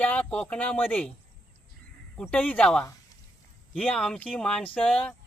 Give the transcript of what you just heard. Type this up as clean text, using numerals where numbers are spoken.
त्या कोकणामध्ये कुठेही जावा, ही आमची माणसं.